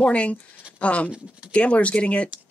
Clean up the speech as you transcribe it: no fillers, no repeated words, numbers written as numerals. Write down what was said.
Morning, gamblers getting it.